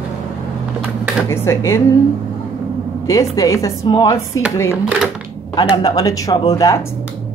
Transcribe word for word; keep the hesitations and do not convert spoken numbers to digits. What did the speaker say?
Okay, so in this there is a small seedling, and I'm not gonna trouble that.